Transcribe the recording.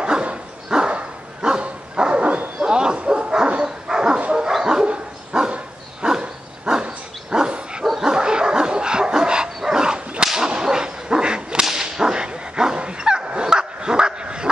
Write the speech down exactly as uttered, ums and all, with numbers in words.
Aus.